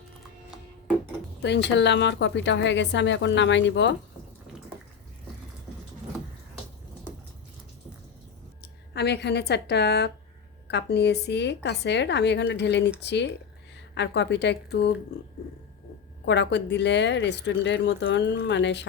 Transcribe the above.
তো ইনশাল্লাহ আমার কফিটা হয়ে গেছে, আমি এখন নামাই নিব। আমি এখানে 4টা কাপ নিয়েছি কাঁচের, আমি এখানে ঢেলে নিচ্ছি। আর কফিটা একটু কড়া করে দিলে রেস্টুরেন্টের মতন মানে।